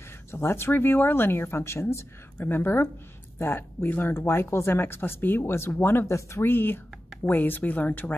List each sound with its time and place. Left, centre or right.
0.3 s speech: left